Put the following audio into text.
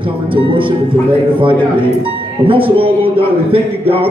Coming to worship and to magnify your name. But most of all, Lord God, we thank you, God.